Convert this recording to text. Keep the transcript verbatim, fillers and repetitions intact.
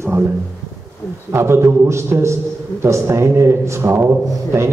Fallen. Aber du wusstest, dass deine Frau deine